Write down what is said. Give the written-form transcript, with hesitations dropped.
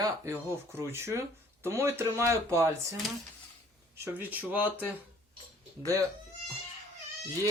Я його вкручую, тому і тримаю пальцями, щоб відчувати, де є.